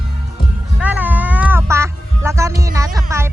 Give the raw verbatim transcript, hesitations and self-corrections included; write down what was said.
ได้แล้วไปะแล้วก็นี่นะจะไป